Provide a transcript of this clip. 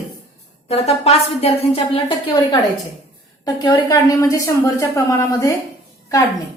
तर आता पास विद्यार्थ्यांची आपल्याला टक्केवारी काढायची. टक्केवारी काढणे म्हणजे 100च्या प्रमाणामध्ये काढणे.